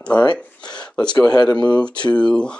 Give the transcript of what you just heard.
All right, let's go ahead and move to